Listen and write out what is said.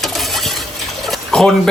คน